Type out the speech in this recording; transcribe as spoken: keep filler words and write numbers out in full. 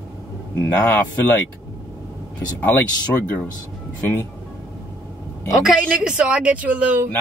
Nah, I feel like, cause I like short girls. You feel me? And okay, nigga, so I get you a little. Nah.